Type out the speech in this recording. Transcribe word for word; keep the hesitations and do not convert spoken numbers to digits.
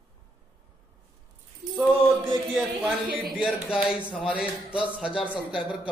तो देखिए finally dear guys हमारे दस हजार सब्सक्राइबर।